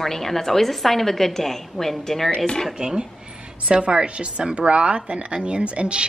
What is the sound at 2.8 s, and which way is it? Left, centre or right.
A woman's voice, right.